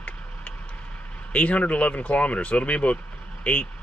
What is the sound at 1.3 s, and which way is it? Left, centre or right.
Speech, left.